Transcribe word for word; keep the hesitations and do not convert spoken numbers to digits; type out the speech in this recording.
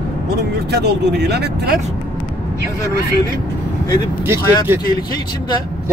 Onun mürted olduğunu ilan ettiler. Efendime söyleyeyim. Edip hayatı Git, git, git. tehlike içinde.